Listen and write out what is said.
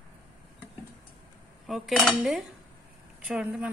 ఓకేనండి, చూడండి.